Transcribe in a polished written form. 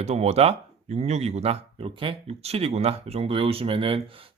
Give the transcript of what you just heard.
또 뭐다? 66이구나. 이렇게 67이구나. 이 정도 외우시면은.